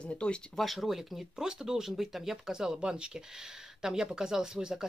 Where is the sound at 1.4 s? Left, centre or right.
Centre.